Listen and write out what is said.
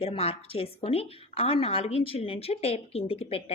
Mark చేసుకొని ఆ 4 ఇంచుల నుంచి టేప్ కిందికి పెట్టండి.